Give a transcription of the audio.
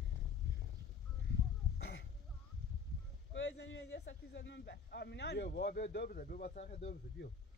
بزنی یه ساکی زنم بر. آرمینان. بیا بابا، بیا دو بزن، بیا با چرخ دو بزن، بیا.